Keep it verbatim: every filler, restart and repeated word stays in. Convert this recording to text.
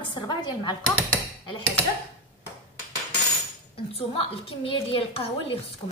نص ربع ديال المعلقة على حسب نتوما الكمية ديال القهوة اللي خصكم.